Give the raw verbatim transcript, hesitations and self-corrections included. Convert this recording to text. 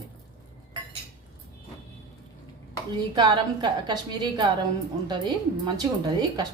ఈ కారం కాశ్మీరీ కారం ఉంటుంది, మంచిగా ఉంటుంది. కాశ్మీరీ.